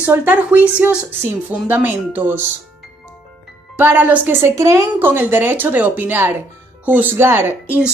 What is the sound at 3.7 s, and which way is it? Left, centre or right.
Speech, right.